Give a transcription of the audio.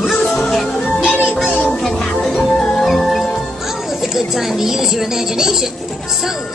Loose and anything can happen. Always a good time to use your imagination. So.